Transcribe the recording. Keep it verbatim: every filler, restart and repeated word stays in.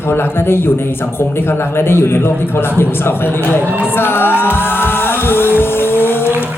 เขารักและได้อยู่ในสังคมที่เขารักและได้อยู่ในโลกที่เขารักอย่างนี้ต่อไปเรื่อยๆครับผม สาธุ